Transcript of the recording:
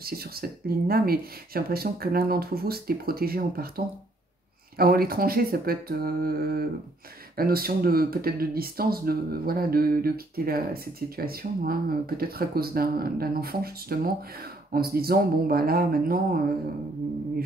C'est sur cette ligne-là, mais j'ai l'impression que l'un d'entre vous s'était protégé en partant. Alors l'étranger, ça peut être la notion de peut-être de distance, de voilà, de quitter cette situation, hein, peut-être à cause d'un enfant justement, en se disant bon bah là maintenant,